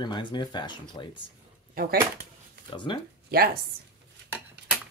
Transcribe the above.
Reminds me of fashion plates. Okay. Doesn't it? Yes.